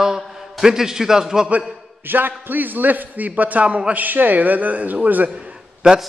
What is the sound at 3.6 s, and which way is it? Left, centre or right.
Speech, right.